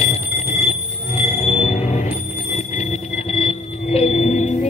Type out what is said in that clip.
El.